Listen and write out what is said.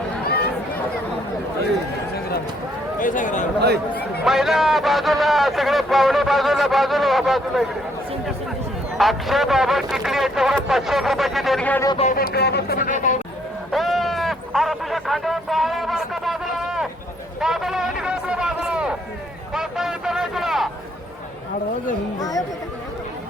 महिला बाजूला, सगळे पाहुणे बाजूला, बाजूला व्हा, बाजूला इकडे. अक्षय बाबा चिखली यांच्याकडे 500 रुपयाची देणगी आली आहे. बावधन ग्रामस्थ मंडळ. ए, अरे तुझ्या खांद्यावर बाळ बारका, बाजूला हो. बाजूला हो तिकडे आपल्या बाजूला हो. पळता येतं नाही तुला.